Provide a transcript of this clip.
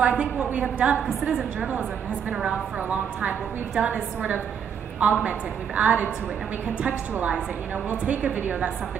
I think what we have done, because citizen journalism has been around for a long time, what we've done is sort of augment it, we've added to it, and we contextualize it. You know, we'll take a video that somebody